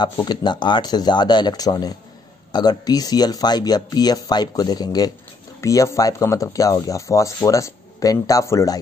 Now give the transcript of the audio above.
आपको कितना 8 से ज़्यादा इलेक्ट्रॉन है। अगर PCl5 या PF5 को देखेंगे तो PF5 का मतलब क्या हो गया, फॉस्फोरस पेंटाफ्लोराइड।